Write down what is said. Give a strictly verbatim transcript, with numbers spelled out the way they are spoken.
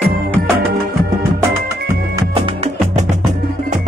(no speech)